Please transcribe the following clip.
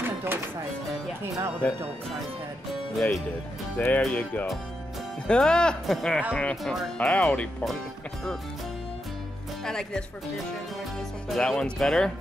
An adult size head. Yeah. Came out with an adult size head. Yeah, you did. There you go. Howdy, partner. Howdy, partner. I like this for fishing. I like this one better. That one's better?